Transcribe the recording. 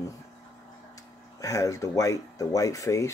Has the white face.